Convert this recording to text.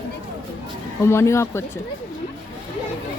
ও morning walk করছে।